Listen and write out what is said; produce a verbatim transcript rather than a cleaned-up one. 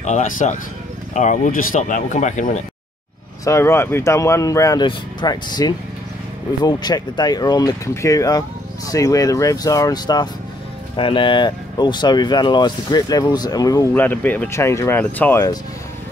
Oh, that sucks. All right, we'll just stop that. We'll come back in a minute. So, right, we've done one round of practicing. We've all checked the data on the computer, see where the revs are and stuff. And uh, also we've analysed the grip levels, and we've all had a bit of a change around the tyres.